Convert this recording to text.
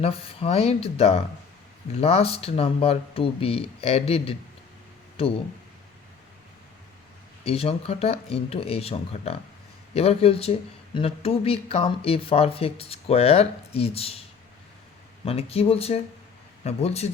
না, find the last number to be added to এই সংখ্যাটা ইন্টু এই সংখ্যাটা। এবার কি বলছে না, to become a perfect square is, মানে কি বলছে না, বলছে।